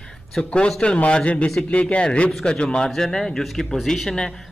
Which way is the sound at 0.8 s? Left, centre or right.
Left.